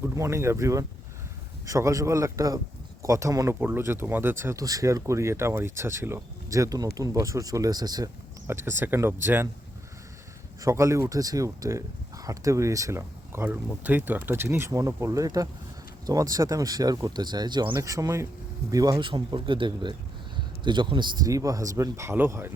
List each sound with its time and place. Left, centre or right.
0.0 s speech: right
3.5 s speech: right
4.5 s speech: right
8.4 s speech: right
10.6 s speech: right
14.7 s speech: right
17.7 s speech: right
18.9 s a man's voice: right
21.2 s speech: right